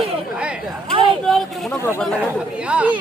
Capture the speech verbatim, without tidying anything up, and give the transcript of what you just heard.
ஏழ்மையான குடும்பத்தில். அப்படியா?